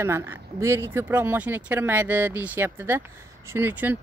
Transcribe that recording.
Bu yerga ko'proq mashina kirmaydi deyishyapti-da. Shuning uchun.